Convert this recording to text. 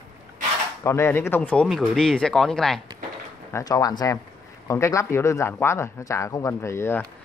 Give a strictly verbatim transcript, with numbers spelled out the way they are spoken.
Còn đây là những cái thông số mình gửi đi thì sẽ có những cái này. Đấy, cho bạn xem. Còn cách lắp thì nó đơn giản quá rồi, nó chả không cần phải.